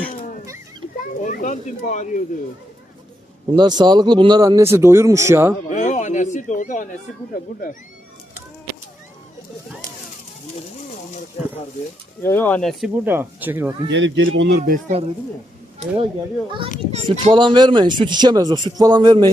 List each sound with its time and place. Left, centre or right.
0.0 s a sound: left
1.2 s speech: left
3.5 s speech: centre
5.7 s speech: left
12.2 s speech: centre
13.1 s speech: centre
13.9 s speech: right
14.6 s speech: right
16.9 s speech: right